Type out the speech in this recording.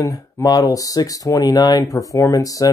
Model 629 Performance Center.